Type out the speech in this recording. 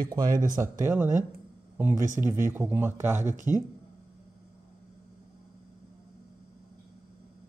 Qual é dessa tela, né? Vamos ver se ele veio com alguma carga aqui.